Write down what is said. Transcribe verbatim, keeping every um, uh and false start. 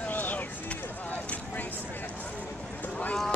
Race.